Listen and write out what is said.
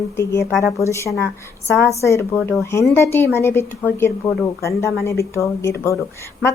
ಹೆಂಡತಿಗೆ ಪರಪುರುಷನ ಸಾಹಸ ಇರ್ಬೋದು, ಹೆಂಡತಿ ಮನೆ ಬಿಟ್ಟು ಹೋಗಿರ್ಬೋದು, ಗಂಡ ಮನೆ ಬಿಟ್ಟು ಹೋಗಿರ್ಬೋದು.